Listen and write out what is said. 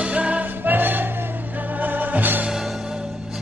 Las penas.